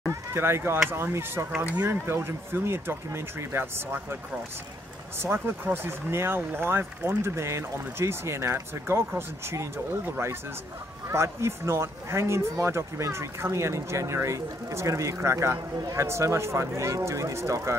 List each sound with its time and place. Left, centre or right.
0.1 s a sound: right
0.8 s speech: right
5.2 s speech: right